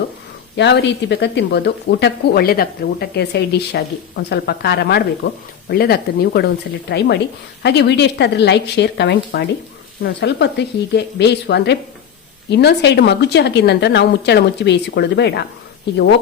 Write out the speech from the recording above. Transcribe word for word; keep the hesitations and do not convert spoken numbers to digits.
ಯಾವ ರೀತಿ ಬೇಕಾದ್ರೆ ತಿನ್ಬೋದು. ಊಟಕ್ಕೂ ಒಳ್ಳೇದಾಗ್ತದೆ. ಊಟಕ್ಕೆ ಸೈಡ್ ಡಿಶ್ ಆಗಿ ಒಂದು ಸ್ವಲ್ಪ ಖಾರ ಮಾಡಬೇಕು, ಒಳ್ಳೇದಾಗ್ತದೆ. ನೀವು ಕೂಡ ಒಂದ್ಸಲ ಟ್ರೈ ಮಾಡಿ. ಹಾಗೆ ವಿಡಿಯೋ ಇಷ್ಟ ಆದರೆ like, share, comment ಮಾಡಿ. ಇನ್ನೊಂದು ಸ್ವಲ್ಪ ಹೊತ್ತು ಹೀಗೆ ಬೇಯಿಸುವ. ಅಂದರೆ ಇನ್ನೊಂದು ಸೈಡ್ ಮಗುಚಿ ಹಾಕಿದ ನಂತರ ನಾವು ಮುಚ್ಚಳ ಮುಚ್ಚಿ ಬೇಯಿಸಿಕೊಳ್ಳೋದು ಬೇಡ. ಹೀಗೆ.